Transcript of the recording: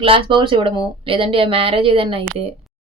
Glass bowls ఇవ్వడము, లేదంటే marriage ఏదైనా అయితే.